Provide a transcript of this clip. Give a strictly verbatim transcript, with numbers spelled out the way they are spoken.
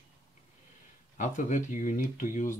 After that, you need to use